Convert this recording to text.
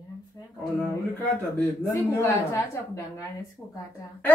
Ona ulikata babe. Na Sikukata, acha kudanganya, sikukata.